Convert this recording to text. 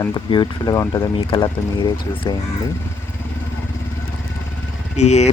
ఎంత బ్యూటిఫుల్గా ఉంటుందో మీ కళ్ళతో మీరే చూసేయండి. ఈ.